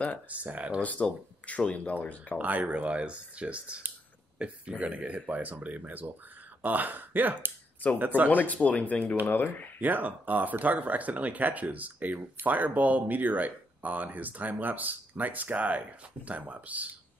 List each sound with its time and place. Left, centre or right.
0.3 s speech: right
0.7 s speech: left
2.3 s speech: right
8.3 s speech: left
9.8 s speech: right